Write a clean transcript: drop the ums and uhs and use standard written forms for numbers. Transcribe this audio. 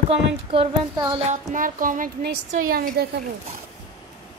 Comment করবেন, তাহলে আপনার কমেন্ট নিশ্চয়ই আমি দেখাবো।